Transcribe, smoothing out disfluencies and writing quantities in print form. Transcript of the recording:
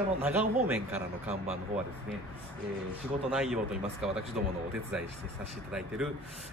長尾方面からの看板の方はですね、仕事内容といいますか、私どものお手伝いしてさせていただいている、